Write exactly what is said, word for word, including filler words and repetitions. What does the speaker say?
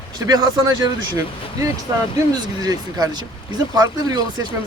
İşte bir Hasan Acar'ı düşünün. Diyor ki sana dümdüz gideceksin kardeşim. Bizim farklı bir yolu seçmemiz